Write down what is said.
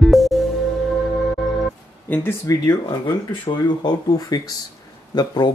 In this video, I'm going to show you how to fix the problem.